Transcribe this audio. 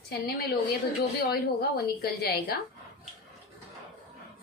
छन्ने में लोगे तो जो भी ऑयल होगा वो निकल जाएगा।